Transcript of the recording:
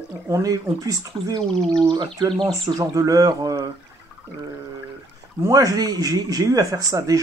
On puisse trouver actuellement ce genre de leurre. Moi, j'ai eu à faire ça déjà.